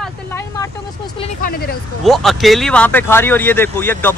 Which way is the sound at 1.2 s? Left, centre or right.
Left.